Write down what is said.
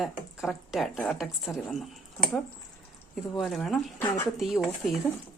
കറക്റ്റായിട്ട് ആ ടെക്സ്ചറിൽ വന്നു. അപ്പം ഇതുപോലെ വേണം. ഞാനിപ്പോൾ തീ ഓഫ് ചെയ്ത്.